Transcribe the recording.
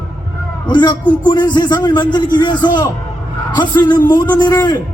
우리가 꿈꾸는 세상을 만들기 위해서 할 수 있는 모든 일을.